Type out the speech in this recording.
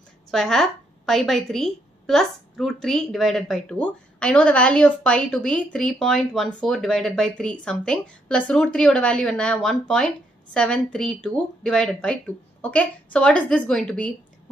So I have pi by 3 plus root 3 divided by 2. I know the value of pi to be 3.14 divided by 3 something plus root 3 ஓட value என்ன? 1.732 divided by 2. Okay, so what is this going to be?